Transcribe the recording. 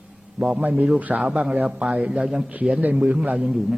บอกไม่มีลูกสาวบ้างแล้วไปเรายังเขียนในมือของเรายังอยู่นะ